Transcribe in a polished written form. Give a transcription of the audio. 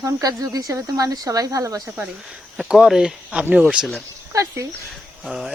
এখনকার যুগ হিসেবে তো মানুষ সবাই ভালোবাসা করে। করে, আপনিও করছিলেন? করছি।